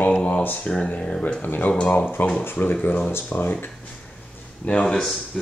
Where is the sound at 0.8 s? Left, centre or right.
Left.